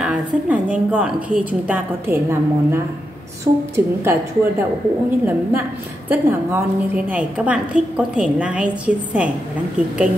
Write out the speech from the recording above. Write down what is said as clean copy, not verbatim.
Rất là nhanh gọn khi chúng ta có thể làm món súp trứng cà chua đậu hũ như nấm ạ, rất là ngon như thế này. Các bạn thích có thể like, chia sẻ và đăng ký kênh.